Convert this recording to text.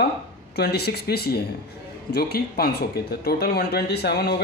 26 piece ये हैं जो कि 500 के थे। टोटल 127 हो गए।